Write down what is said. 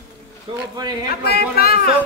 Como por ejemplo,